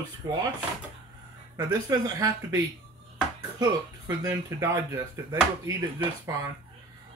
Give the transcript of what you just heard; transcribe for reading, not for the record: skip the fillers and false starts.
Squash. Now this doesn't have to be cooked for them to digest it. They will eat it just fine.